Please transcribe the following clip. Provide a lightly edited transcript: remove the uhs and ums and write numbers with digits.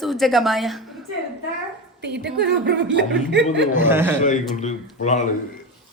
സൂചകമായ. 50 വർഷമായിക്കൊണ്ട് ഇപ്പോഴാണ്.